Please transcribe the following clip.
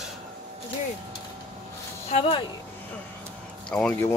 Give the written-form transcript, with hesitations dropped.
How about you? I want to get one.